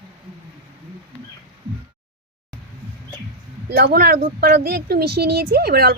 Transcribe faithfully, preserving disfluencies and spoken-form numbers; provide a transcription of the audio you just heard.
লবণ আর দুধ পাউডার দিয়ে একটু মিশিয়ে নিয়েছি। এবারে অল্প।